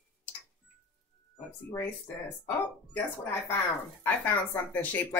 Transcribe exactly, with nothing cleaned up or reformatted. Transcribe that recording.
Let's erase this. Oh, guess what I found? I found something shaped like